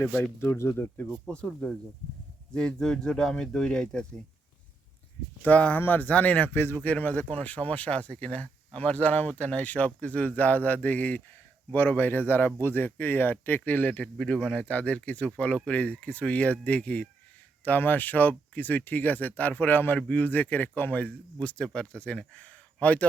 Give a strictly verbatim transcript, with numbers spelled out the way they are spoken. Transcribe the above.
ভাই ধৈর্য ধরতে হবে, প্রচুর ধৈর্য, যে ধৈর্যটা আমি দৌড়ে আইতাছি। তা আমার জানি না ফেসবুকের মাঝে কোনো সমস্যা আছে কিনা, আমার জানার মতে নাই। সব কিছু যা যা দেখি বড় ভাইরা যারা বুঝে ইয়া tech related video বানায় তাদের কিছু ফলো করে কিছু ইয়া দেখি, তো আমার সব কিছুই ঠিক আছে। তারপরে আমার ভিউজ একেবারে কম হয়, বুঝতে পারতেছি না হয়তো।